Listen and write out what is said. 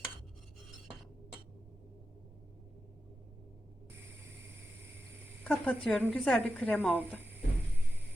Kapatıyorum. Güzel bir krema oldu.